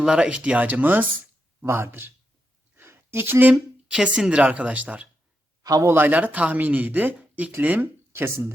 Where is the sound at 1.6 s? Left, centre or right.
Right.